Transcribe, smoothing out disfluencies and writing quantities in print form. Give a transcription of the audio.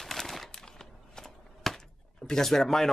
Pitäisi viedä.